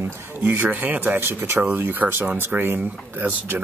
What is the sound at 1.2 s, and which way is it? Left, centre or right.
Speech, right.